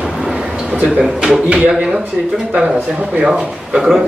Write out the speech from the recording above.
어쨌든 뭐 이 이야기는 혹시 좀 이따가 다시 하고요. 그러니까 그런.